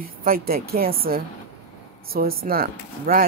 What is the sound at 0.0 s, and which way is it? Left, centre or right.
Speech, right.